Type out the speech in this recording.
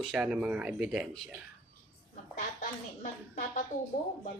Siya ng mga ebidensya. Magpapatubo.